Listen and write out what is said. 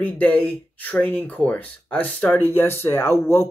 Day training course. I started yesterday. I woke